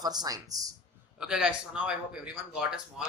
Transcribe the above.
For science. Okay guys, so now I hope everyone got a small